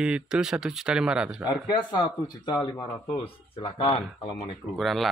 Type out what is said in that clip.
Itu 1.500.000, Pak. Harga 1.500.000. Silakan kalau mau nego. Ukuran.